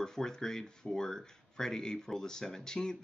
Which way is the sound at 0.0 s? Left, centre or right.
Centre.